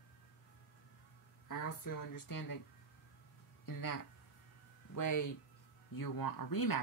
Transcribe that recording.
I also understand that in that way you want a rematch.